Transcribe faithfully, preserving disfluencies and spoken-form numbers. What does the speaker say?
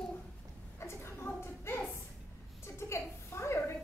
And to come out to this, to, to get fired.